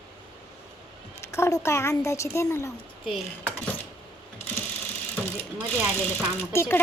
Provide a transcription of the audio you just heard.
काढू काय अंदाजे दे ना लावून. ते म्हणजे मध्ये आलेलं काम कसे. तिकडं.